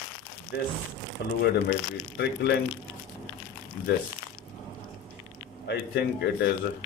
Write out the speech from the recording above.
This fluid may be trickling. This, I think it is.